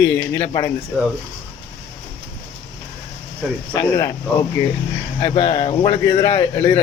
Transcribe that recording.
நிலப்பாடு என்ன சார்? சரி, சங்குதான். ஓகே. இப்போ உங்களுக்கு எதிராக எழுதுகிற.